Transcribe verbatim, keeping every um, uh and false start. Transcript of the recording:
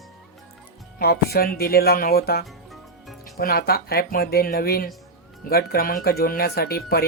Option दिलेला नव्हता, पण आता ॲपमध्ये नवीन गट क्रमांक जोडण्यासाठी पर्याय.